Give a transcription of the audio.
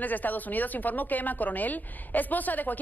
De Estados Unidos informó que Emma Coronel, esposa de Joaquín